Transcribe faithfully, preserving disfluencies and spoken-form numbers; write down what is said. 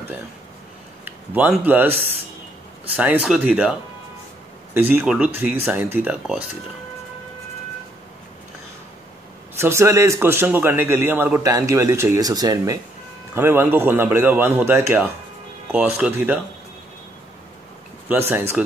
हैं। One plus sine square theta is equal to three sine theta cos theta. सबसे पहले इस question को करने के लिए हमारे को टैन की वैल्यू चाहिए। सबसे एंड में हमें वन को खोलना पड़ेगा। वन होता है क्या? Cos square theta plus sine square.